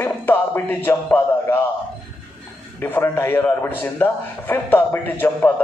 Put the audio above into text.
Fifth orbit jump ಆದಾಗ, different higher orbits ಇಂದ fifth orbit jump ಆದಾಗ.